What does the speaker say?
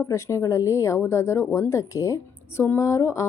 ಪ್ರಶ್ನೆಗಳಲ್ಲಿ ಯಾವುದಾದರೂ ಒಂದಕ್ಕೆ ಸುಮಾರು.